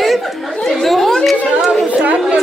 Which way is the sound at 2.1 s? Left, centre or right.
Centre.